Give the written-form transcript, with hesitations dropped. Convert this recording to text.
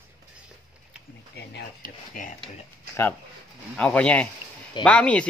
มีแต่แนวแซ่บๆ เลย ครับ เอาพ่อใหญ่ บ่าวมีสิ